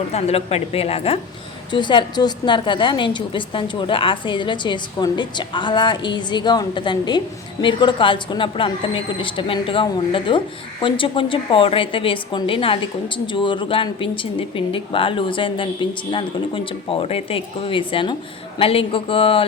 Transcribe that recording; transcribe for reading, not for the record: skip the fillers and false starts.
అందులోకి పడిపోయేలాగా. చూస్తున్నారు కదా, నేను చూపిస్తాను చూడు, ఆ సైజులో చేసుకోండి. చాలా ఈజీగా ఉంటుందండి. మీరు కూడా కాల్చుకున్నప్పుడు అంత మీకు డిస్టర్బెంట్గా ఉండదు. కొంచెం కొంచెం పౌడర్ అయితే వేసుకోండి. నాది కొంచెం జోరుగా అనిపించింది, పిండికి బాగా లూజ్ అయింది అనిపించింది, అందుకని కొంచెం పౌడర్ అయితే ఎక్కువ వేసాను. మళ్ళీ ఇంకొక